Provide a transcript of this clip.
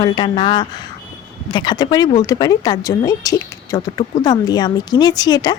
না দেখাতে পারি, বলতে পারি, তার জন্যই ঠিক যতটুকু দাম দিয়ে আমি কিনেছি এটা।